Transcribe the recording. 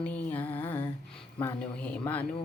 মানুহে।